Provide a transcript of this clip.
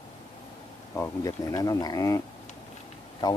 Rồi con vịt này nó nặng. Câu.